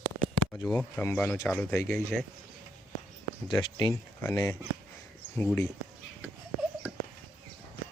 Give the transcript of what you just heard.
જુઓ, રમવાનું ચાલુ થઈ ગઈ છે જસ્ટિન અને ગુડી.